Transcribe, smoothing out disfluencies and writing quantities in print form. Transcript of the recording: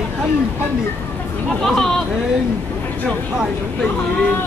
根不滅，苦可成清，將太祖必然。